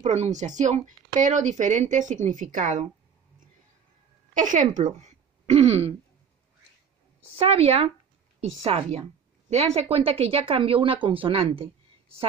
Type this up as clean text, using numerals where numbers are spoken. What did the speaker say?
Pronunciación, pero diferente significado. Ejemplo. Sabia y sabia. Déjense cuenta que ya cambió una consonante.